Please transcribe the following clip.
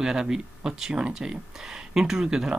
वगैरह भी अच्छी होनी चाहिए। इंटरव्यू के दौरान।